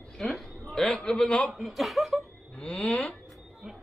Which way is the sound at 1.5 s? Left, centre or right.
Centre.